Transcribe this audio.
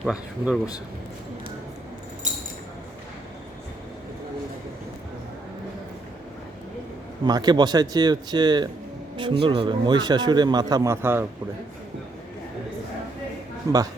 বাহ, সুন্দর করছে। মাকে বসাইছে হচ্ছে সুন্দরভাবে, মহিষাসুরের মাথা মাথার উপরে। বাহ।